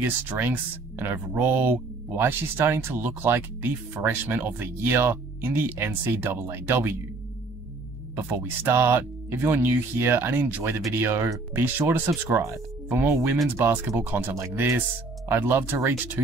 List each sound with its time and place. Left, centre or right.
0.0 s speech: right
8.2 s speech: right
12.3 s speech: right